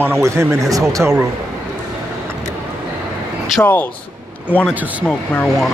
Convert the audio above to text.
With him in his hotel room. Charles wanted to smoke marijuana.